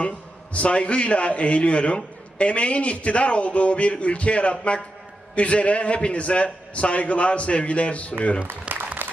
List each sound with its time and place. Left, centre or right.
0.5 s a man's voice: left
8.7 s applause: right